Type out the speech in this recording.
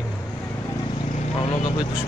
Мавло гапои.